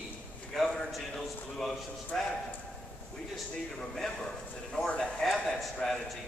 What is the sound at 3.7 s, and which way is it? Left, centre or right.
A man's voice, centre.